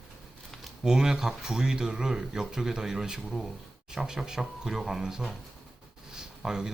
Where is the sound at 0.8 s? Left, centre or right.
Centre.